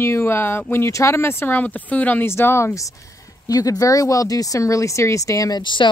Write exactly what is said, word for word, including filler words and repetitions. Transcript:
You, uh, when you try to mess around with the food on these dogs, you could very well do some really serious damage. So.